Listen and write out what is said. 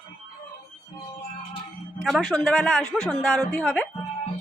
আবার সন্ধ্যাবেলা আসবো, সন্ধ্যা আরতি হবে।